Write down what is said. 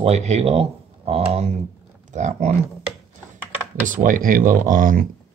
White halo on that one. This white halo on